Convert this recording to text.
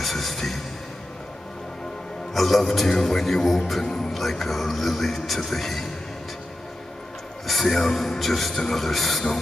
Is deep. I loved you when you opened like a lily to the heat. You see, I'm just another snow.